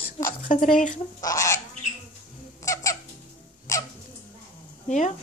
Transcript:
Of het gaat regenen? Ja?